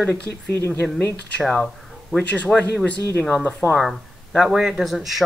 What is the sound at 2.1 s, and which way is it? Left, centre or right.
Speech, left.